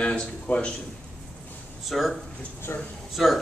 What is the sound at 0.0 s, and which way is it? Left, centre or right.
Speech, left.